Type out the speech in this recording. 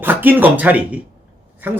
바뀐 검찰이.